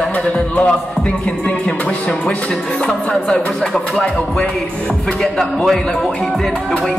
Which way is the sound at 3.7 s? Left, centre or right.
Centre.